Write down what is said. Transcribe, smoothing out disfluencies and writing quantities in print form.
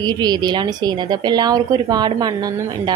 ഈ രീതിയിലാണ് ചെയ്യുന്നത്. അപ്പോൾ എല്ലാവർക്കും ഒരുപാട് മണ്ണൊന്നും ഉണ്ടാവില്ല.